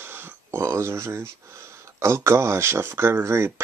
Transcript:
What was her name? Oh gosh, I forgot her name.